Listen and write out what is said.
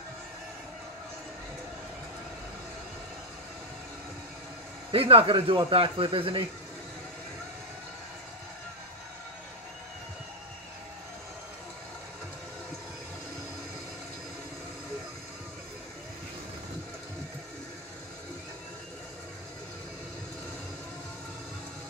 He's not going to do a backflip, isn't he?